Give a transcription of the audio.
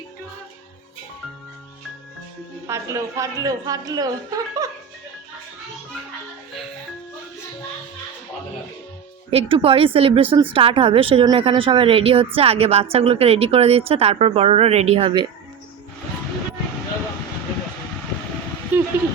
ফাটলো ফাটলো ফাটলো। একটু পরেই celebration start হবে, সেজন্য এখানে সবাই রেডি হচ্ছে। আগে বাচ্চাগুলোকে রেডি করে দিচ্ছে, তারপর বড়রা রেডি হবে।